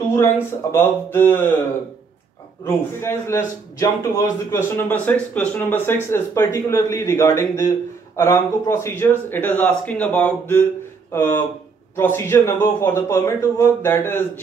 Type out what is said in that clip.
Two rungs above the roof. Okay guys, let's jump towards the question number 6. Question number 6 is particularly regarding the Aramco procedures. It is asking about the procedure number for the permit to work, that is.